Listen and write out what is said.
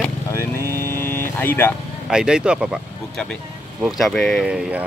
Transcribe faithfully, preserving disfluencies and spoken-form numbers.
Kalau ini Aida. Aida itu apa, Pak? Bubuk cabe. Bubuk cabe ya.